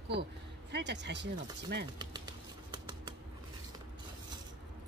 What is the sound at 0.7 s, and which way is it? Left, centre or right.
Speech, right.